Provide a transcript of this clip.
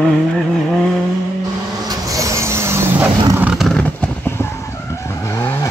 (no speech)